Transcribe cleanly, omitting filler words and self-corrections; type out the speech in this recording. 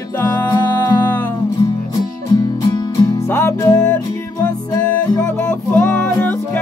Saber que você jogou fora os